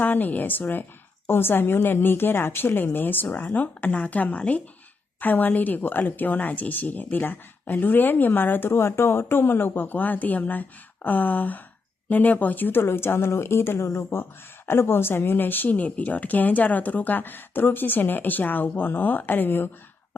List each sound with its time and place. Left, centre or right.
0.0 s speech: left